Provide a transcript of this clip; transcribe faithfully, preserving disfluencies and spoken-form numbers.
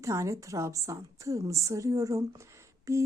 Tane trabzan, tığımı sarıyorum. Bir.